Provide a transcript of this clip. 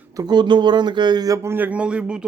Такого одного вареника, я пам'ятаю, як малий був, то.